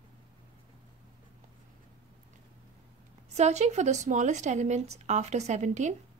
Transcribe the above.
Searching for the smallest elements after 17.